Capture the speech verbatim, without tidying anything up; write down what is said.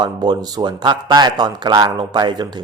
อนบนส่วนภาคใต้ตอนกลางลงไปจนถึง